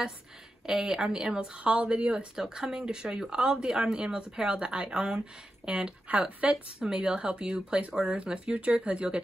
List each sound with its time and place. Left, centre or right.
0.7 s speech: centre